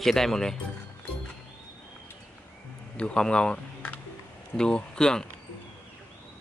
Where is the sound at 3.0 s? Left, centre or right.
Centre.